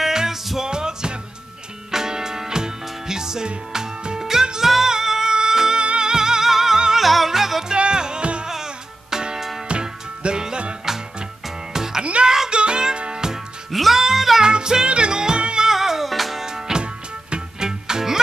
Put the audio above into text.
Hands towards heaven. He said, "Good Lord, I'd rather die than let her. I no good, Lord, I'm cheating woman."